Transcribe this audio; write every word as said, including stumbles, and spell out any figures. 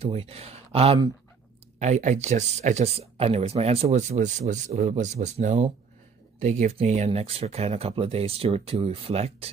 To wait. Um, I, I just, I just, anyways, my answer was, was, was, was, was no. They give me an extra kind of couple of days to, to reflect.